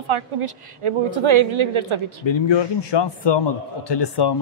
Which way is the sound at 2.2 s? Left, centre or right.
Left.